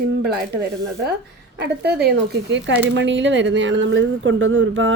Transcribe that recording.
സിമ്പിളായിട്ട് വരുന്നത്. അടുത്തതേ നോക്കിക്കേ, കരിമണിയിൽ വരുന്നതാണ്. നമ്മളിത് കൊണ്ടുവന്ന് ഒരുപാട്.